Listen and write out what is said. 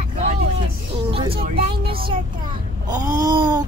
It's a dinosaur truck. Oh,